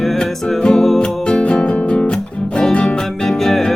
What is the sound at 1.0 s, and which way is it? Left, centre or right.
Music, centre.